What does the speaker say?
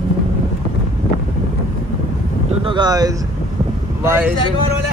Don't know guys why isn't.